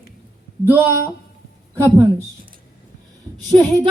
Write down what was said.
Dua, kapanış. Şüheda.